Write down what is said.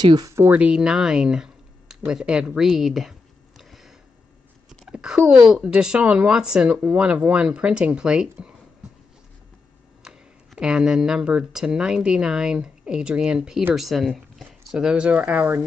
To 49 with Ed Reed. A cool Deshaun Watson 1 of 1 printing plate. And then numbered to 99, Adrian Peterson. So those are our